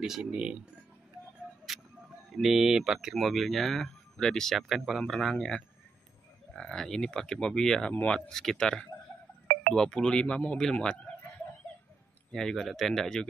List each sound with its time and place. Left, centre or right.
0.0 s speech: centre
1.7 s music: centre
2.3 s speech: centre
7.9 s speech: centre
8.3 s speech: centre
12.3 s speech: centre